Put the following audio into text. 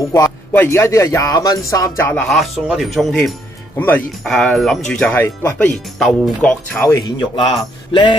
瓜。喂，而家啲係20蚊三紮啦嚇，送咗條葱添。咁啊諗住就係，喂，不如豆角炒嘅蜆肉啦，靚。